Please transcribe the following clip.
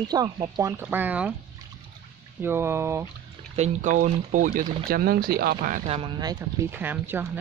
ចុះ1000ក្បាលយកទិញកូនពូជយកទៅចិញ្ចឹមហ្នឹងស៊ីអស់ប្រហែលថាមួយថ្ងៃថា2ខាំចុះណា។